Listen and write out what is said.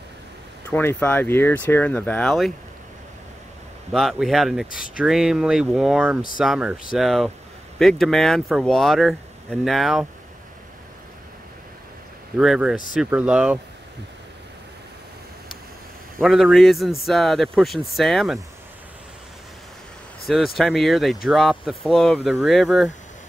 25 years here in the valley, but we had an extremely warm summer, so big demand for water, and now the river is super low. One of the reasons they're pushing salmon. So this time of year they drop the flow of the river.